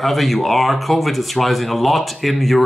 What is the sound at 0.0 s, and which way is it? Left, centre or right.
Speech, centre.